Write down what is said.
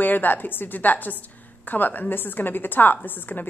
Where that piece, so did that just come up and this is going to be the top, this is going to be